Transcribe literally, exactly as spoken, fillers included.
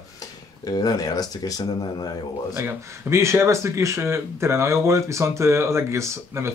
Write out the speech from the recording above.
Nagyon élveztük, és szerintem nagyon-nagyon jó volt. Igen. Mi is élveztük is, tényleg nagyon jó volt, viszont az egész nem.